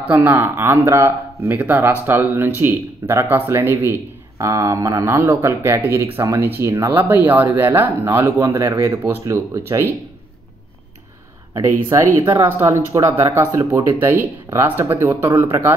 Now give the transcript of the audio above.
పక్కన్న ఆంధ్ర మిగతా రాష్ట్రాల నుంచి దరఖాస్తులు అనేవి మన నాన్ లోకల్ కేటగిరీకి సంబంధించి 46,425 పోస్టులు వచ్చాయి. అంటే ఈసారి ఇతర రాష్ట్రాల నుంచి కూడా దరఖాస్తులు పోటెత్తాయి. రాష్ట్రపతి ఉత్తర్వుల ప్రకారం.